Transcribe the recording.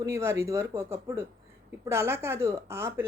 ఇదివరకు ఒకప్పుడు. ఇప్పుడు అలా కాదు. ఆ పిల్ల.